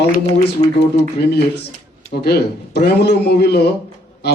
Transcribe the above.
All the movies we go to premieres, okay. Premalu మూవీలో.